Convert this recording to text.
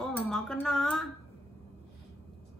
Ua mov mov koj noj.